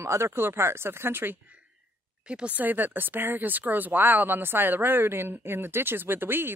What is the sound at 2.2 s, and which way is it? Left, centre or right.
Speech, centre.